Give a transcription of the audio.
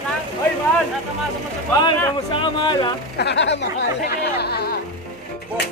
Ay, mahal! Mahal, kamusta ka, mahal, ha? Mahal.